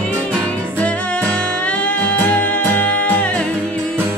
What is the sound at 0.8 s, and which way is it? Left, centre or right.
Music, centre.